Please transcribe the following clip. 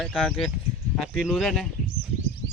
કારણ કે આ પેલું રે ને.